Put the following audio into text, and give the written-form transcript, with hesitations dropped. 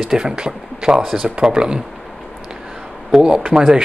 Different classes of problem. All optimization.